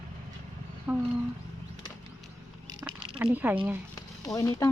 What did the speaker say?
อ๋อ อันนี้ขายยังไง โอ้ยอันนี้ตั้ง